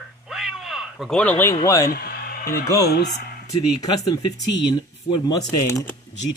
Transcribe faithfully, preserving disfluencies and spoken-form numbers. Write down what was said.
Lane one. We're going to lane one, and it goes to the custom fifteen Ford Mustang G T.